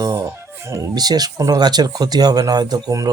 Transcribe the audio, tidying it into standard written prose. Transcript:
বিশেষ কোনো গাছের ক্ষতি হবে না হয়তো কুমড়ো।